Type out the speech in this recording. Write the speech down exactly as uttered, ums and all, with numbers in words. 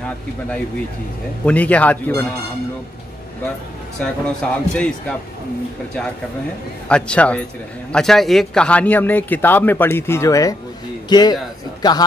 हाथ की बनाई हुई चीज़ है, उन्हीं के हाथ की बनाई। हाँ, हम लोग सैकड़ों साल से इसका प्रचार कर रहे हैं। अच्छा बेच रहे हैं। अच्छा, एक कहानी हमने किताब में पढ़ी थी जो है कि कहानी।